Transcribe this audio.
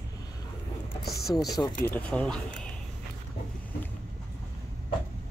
So, so beautiful.